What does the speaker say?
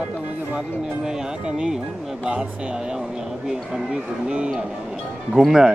तो मुझे मालूम नहीं, मैं यहाँ का नहीं हूँ, मैं बाहर से आया हूँ। यहाँ भी हम भी घूमने ही आए हैं। घूमने आए।